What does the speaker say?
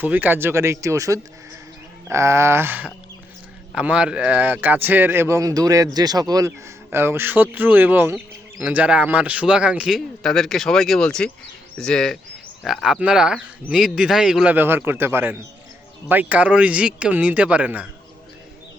খুবই কার্যকারী একটি ওষুধ। আমার কাছের এবং দূরের যে সকল শত্রু এবং যারা আমার শুভাকাঙ্ক্ষী তাদেরকে সবাইকে বলছি যে আপনারা নির্দ্বিধায় এগুলো ব্যবহার করতে পারেন। ভাই, কারো রিজিক কেউ নিতে পারে না।